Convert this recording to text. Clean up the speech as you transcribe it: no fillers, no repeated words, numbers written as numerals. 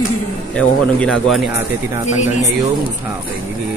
Ewan ko anong ginagawa ni ate, tinatanggal niya yung, okay,